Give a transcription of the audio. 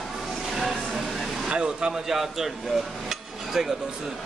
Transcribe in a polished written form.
还有他们家这里的这个都是。